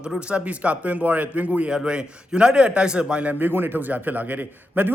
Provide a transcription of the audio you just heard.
သူတို့ set piece ကသွင်းသွားတဲ့သွင်းဂိုးရဲ့အတွင်း United တိုက်စစ်ပိုင်းလည်းမေးခွန်းတွေထုတ်စရာဖြစ်လာခဲ့တယ်။ Matthew